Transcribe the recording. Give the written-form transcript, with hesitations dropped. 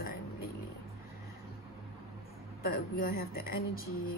Lately. But will I have the energy?